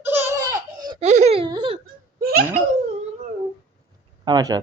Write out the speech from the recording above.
Ano siya?